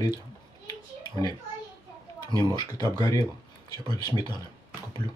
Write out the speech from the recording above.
У меня немножко это обгорело. Сейчас пойду сметаны куплю.